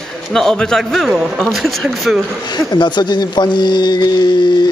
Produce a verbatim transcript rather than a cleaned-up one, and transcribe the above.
No oby tak było, oby tak było. Na co dzień pani